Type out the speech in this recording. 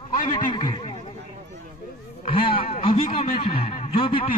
कोई भी टीम के है अभी का मैच में जो भी टीम।